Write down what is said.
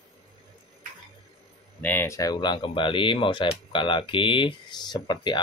Nih, saya ulang kembali, mau saya buka lagi seperti